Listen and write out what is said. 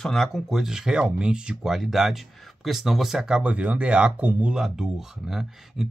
Com coisas realmente de qualidade, porque senão você acaba virando acumulador, né?